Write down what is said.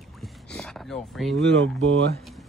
Little boy.